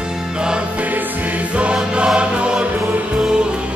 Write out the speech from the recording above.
Να αφήσει ζωντανό λουλούδι.